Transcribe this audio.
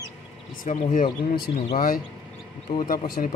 E se vai morrer algum, se não vai. Depois eu vou estar postando aí.